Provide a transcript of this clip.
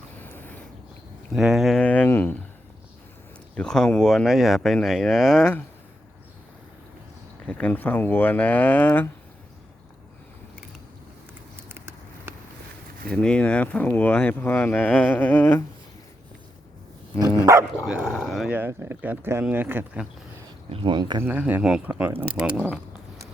แดง อยู่คอกวัวนะ อย่าไปไหนนะ ช่วยกันเฝ้าวัวนะ อยู่นี่นะ เฝ้าวัวให้พ่อนะ อย่ากัดกัน อย่ากัดกัน อย่าห่วงกันนะ อย่าห่วงพ่อ ไม่ต้องห่วงพ่อ